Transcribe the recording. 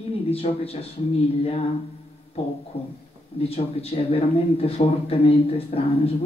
Di ciò che ci assomiglia poco, di ciò che ci è veramente fortemente estraneo. Su